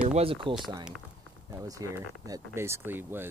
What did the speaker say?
There was a cool sign that was here that basically